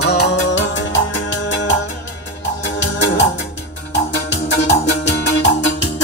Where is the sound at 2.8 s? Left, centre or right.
Left.